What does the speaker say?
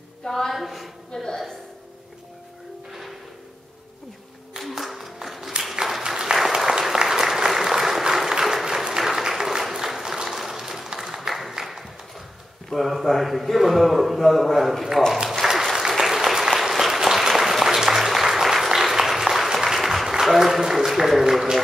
God with us. Well, thank you. Give them another round of applause. Thank you for sharing with us.